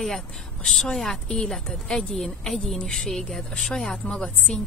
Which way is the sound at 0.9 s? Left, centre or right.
Centre.